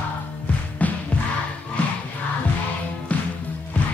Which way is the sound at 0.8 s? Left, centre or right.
Left.